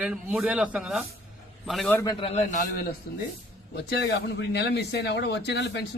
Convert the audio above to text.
3,000 వస్తాం కదా, మన గవర్నమెంట్ రంగా 4,000 వస్తుంది. వచ్చేది కాకుండా ఇప్పుడు ఈ నెల మిస్ అయినా కూడా వచ్చే నెల పెన్షన్.